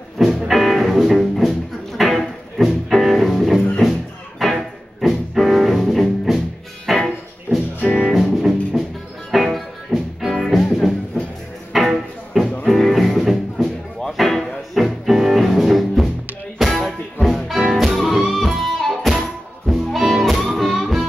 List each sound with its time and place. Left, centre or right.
0.5 s music: centre
4.4 s a sound: centre
5.0 s music: centre